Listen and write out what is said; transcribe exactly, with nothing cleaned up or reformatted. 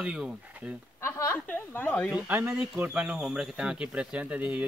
Digo. Sí. Ajá. No, digo. Sí, ay, me disculpan los hombres que están aquí presentes, dije yo.